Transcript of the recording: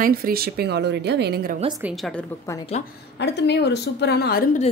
Free shipping all over India. வேணுங்கிறவங்க screenshot எடுத்து book பண்ணிக்கலாம். அடுத்துமே ஒரு சூப்பரான அரும்பு.